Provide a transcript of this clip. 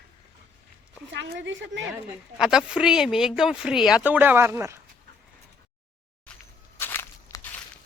चांगलं दिसत नाही. आता फ्री आहे मी, एकदम फ्री. आता उड्या मारणार.